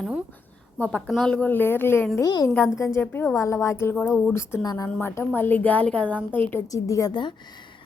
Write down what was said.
మా పక్కన వాళ్ళు కూడా లేరులేండి, ఇంక అందుకని చెప్పి వాళ్ళ వాకిలు కూడా ఊడుస్తున్నాను అనమాట. మళ్ళీ గాలికి అదంతా ఇటు వచ్చిద్ది కదా.